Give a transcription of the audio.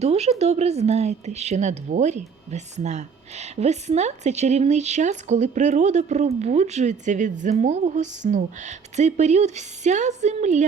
Дуже добре знаєте, що на дворі весна. Весна – це чарівний час, коли природа пробуджується від зимового сну. В цей період вся земля.